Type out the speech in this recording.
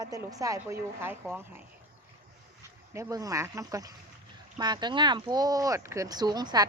แต่ลูกชายบ่อยู่ขายของให้ เดี๋ยวเบิ่งหมากนำก่อน หมากก็งามโพด ขึ้นสูงสัด